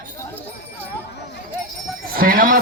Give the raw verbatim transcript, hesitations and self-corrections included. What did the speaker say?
Cinema.